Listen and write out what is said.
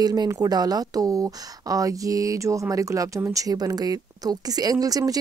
में इनको डाला तो ये जो हमारे गुलाब जामुन 6 बन गए। तो किसी एंगल से मुझे।